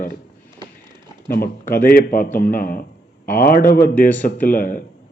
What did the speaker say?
நம்ம கதையை பார்த்தோம்னா, ஆடவ தேசத்தில்.